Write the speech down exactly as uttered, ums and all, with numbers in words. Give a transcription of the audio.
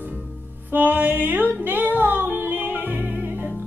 For you, dear only.